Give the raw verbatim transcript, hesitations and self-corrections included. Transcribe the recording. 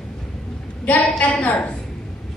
Dan partner.